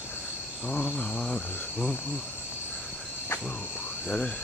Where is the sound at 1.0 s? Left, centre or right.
Centre.